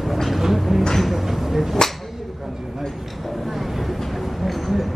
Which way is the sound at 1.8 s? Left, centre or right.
Left.